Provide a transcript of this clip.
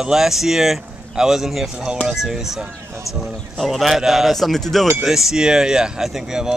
Last year, I wasn't here for the whole World Series, so that's a little. Oh, well, that has something to do with it. This year, yeah, I think we have all.